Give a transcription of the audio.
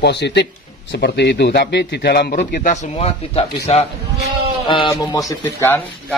Positif seperti itu. Tapi di dalam perut kita semua tidak bisa mempositifkan.